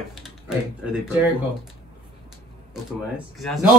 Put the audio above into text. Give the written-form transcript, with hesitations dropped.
Are they purple? Jericho. Open my eyes? No.